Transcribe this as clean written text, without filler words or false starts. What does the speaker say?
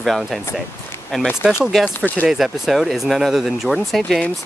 Valentine's Day. And my special guest for today's episode is none other than Jordan St. James.